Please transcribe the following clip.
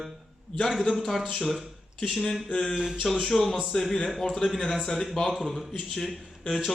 Yargıda bu tartışılır. Kişinin çalışıyor olması sebebiyle ortada bir nedensellik bağı kurulur. İşçi